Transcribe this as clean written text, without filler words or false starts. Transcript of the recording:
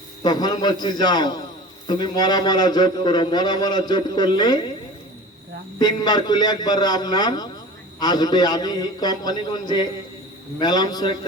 তখন বলছি যাও তুমি মরা মরা জপ করো, মরা মরা জপ করলে তিনবার করলে একবার রাম নাম আসবে। আমি কোম্পানিগঞ্জে মেলামসের একটা